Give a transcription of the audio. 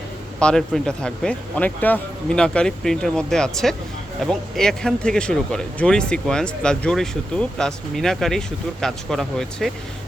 পাড়ের প্রিন্টটা থাকবে অনেকটা মিনাকারি প্রিন্টের মধ্যে আছে এবং এখান থেকে শুরু করে জরি সিকোয়েন্স প্লাস জরি সুতো প্লাস মিনাকারি সুতোর কাজ করা হয়েছে।